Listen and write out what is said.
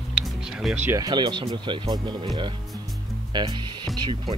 I think it's a Helios, yeah, Helios 135mm f2.8.